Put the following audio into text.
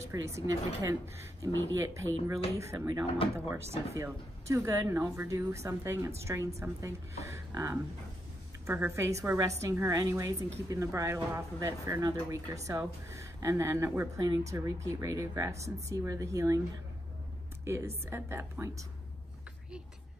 Pretty significant immediate pain relief, and we don't want the horse to feel too good and overdo something and strain something. For her face, we're resting her anyways and keeping the bridle off of it for another week or so. And then we're planning to repeat radiographs and see where the healing is at that point. Great.